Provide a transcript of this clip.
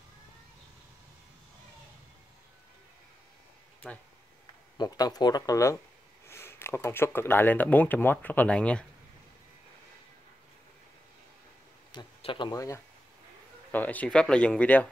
Đây, một tăng phô rất là lớn, có công suất cực đại lên tới 400W, rất là nặng nha. Đây, rất là mới nha. Rồi em xin phép là dừng video.